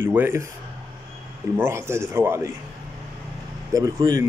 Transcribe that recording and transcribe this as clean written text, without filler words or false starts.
واقف المروحة بتحدف هواء عليه. ده بال coil.